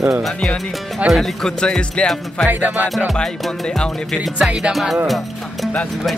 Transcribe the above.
अनि अनि खालि खोज्छ यसले आफ्नो फाइदा मात्र, भाइ भन्दै आउने फेरि चाहिँदा मात्र। दाजुभाइ।